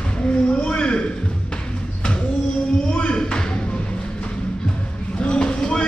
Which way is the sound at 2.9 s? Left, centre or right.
Left.